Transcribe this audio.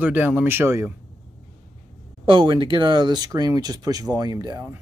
Down, let me show you. Oh, and to get out of the screen, we just push volume down.